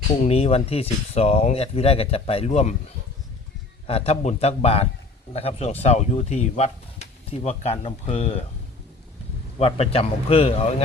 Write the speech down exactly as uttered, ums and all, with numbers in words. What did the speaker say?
พรุ่งนี้วันที่ สิบสองแอดวิไลก็จะไปร่วม อ่าทำบุญตักบาตรนะครับช่วงเช้าอยู่ที่วัดที่ว่าการอำเภอ วัดประจำอำเภอเอา